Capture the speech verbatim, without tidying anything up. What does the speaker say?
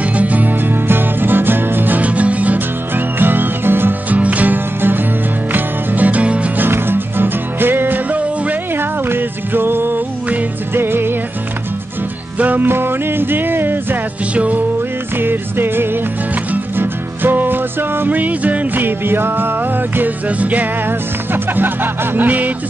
Hello, Ray, how is it going today? The morning disaster show is here to stay. For some reason, D B R gives us gas. Need to